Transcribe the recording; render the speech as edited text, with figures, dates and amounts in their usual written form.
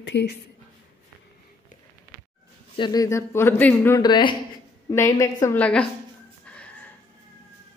थी। चलो इधर प्रदीप ढूंढ रहे हैं 9XM लगा।